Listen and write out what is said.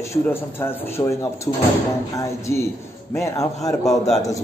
Shoot out sometimes for showing up too much on IG. Man, I've heard about that as